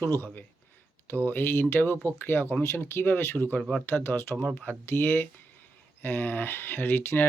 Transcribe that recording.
শুরু হবে। তো এই ইন্টারভিউ প্রক্রিয়া কমিশন কীভাবে শুরু করবে, অর্থাৎ 10 নম্বর বাদ দিয়ে রিটেনের।